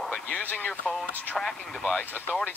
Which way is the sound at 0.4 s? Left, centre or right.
Left.